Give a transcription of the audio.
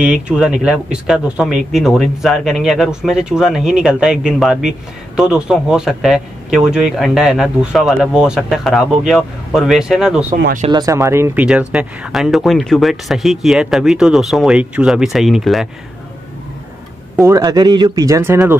एक चूज़ा निकला है, इसका दोस्तों हम एक दिन और इंतज़ार करेंगे। अगर उसमें से चूज़ा नहीं निकलता है एक दिन बाद भी, तो दोस्तों हो सकता है कि वो जो एक अंडा है ना दूसरा वाला, वो हो सकता है ख़राब हो गया हो। और वैसे ना दोस्तों माशाल्लाह से हमारे इन पिजन्स ने अंडों को इंक्यूबेट सही किया है, तभी तो दोस्तों वो एक चूज़ा भी सही निकला है। और अगर ये जो पिजन्स है ना दोस्तों।